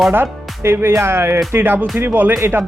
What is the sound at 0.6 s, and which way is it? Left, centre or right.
Speech, right.